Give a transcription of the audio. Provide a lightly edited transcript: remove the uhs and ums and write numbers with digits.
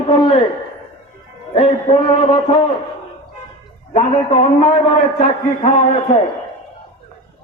করলে এই 15 বছর যাদেরকে অন্যায়ভাবে চাকরি খাওয়া হয়েছে।